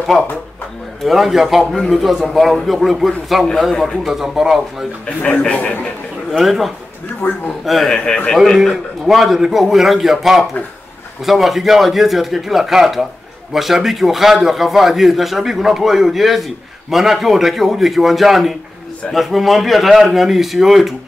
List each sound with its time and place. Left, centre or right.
1.0 s a man's voice: centre
5.0 s speech: left
6.3 s a man's voice: centre
7.2 s a man's voice: left
7.6 s a man's voice: centre
7.9 s a man's voice: centre
8.5 s a man's voice: centre